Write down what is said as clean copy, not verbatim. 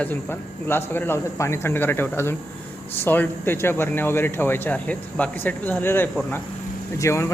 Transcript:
अजून पण ग्लास वगैरे लावतात, पाणी थंड करायला ठेवतं. अजून सॉल्टच्या बरण्या वगैरे ठेवायच्या आहेत. बाकी सेटअप झालेला आहे पूर्ण. जेवण.